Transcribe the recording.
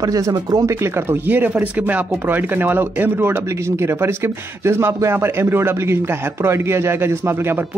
पर जैसे मैं क्रोम पे क्लिक करता हूँ, ये रेफर स्क्रिप्ट मैं आपको प्रोवाइड करने वाला हूँ M road application की रेफर स्क्रिप्ट, जिसमें आपको यहाँ पर M road application का हैक प्रोवाइड किया जाएगा, जिसमें आप लोग यहाँ पर।